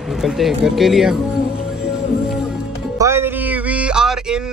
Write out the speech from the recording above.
निकलते हैं घर के लिए। Finally we are in.